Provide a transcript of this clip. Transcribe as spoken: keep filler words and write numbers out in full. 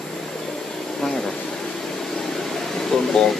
ហ្នឹងហើយកូនបង។